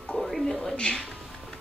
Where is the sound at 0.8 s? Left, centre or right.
Left.